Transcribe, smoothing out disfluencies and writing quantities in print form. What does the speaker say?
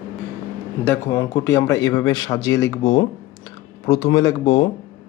দেখো, অঙ্কটি আমরা এভাবে সাজিয়ে লিখব। প্রথমে লিখব।